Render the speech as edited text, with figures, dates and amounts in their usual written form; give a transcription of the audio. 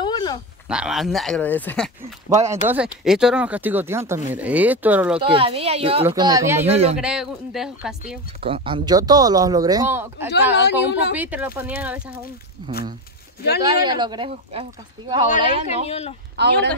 Uno. Nada más negro ese. Vaya, entonces, estos eran los castigos de antes, mire. Esto era lo que. Todavía yo logré de esos castigos. Yo todos los logré. Con un pupitre lo ponían a veces a uno. Yo todavía logré esos castigos. Ahora ya no. Ahora.